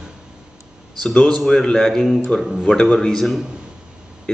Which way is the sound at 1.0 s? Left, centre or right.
Centre.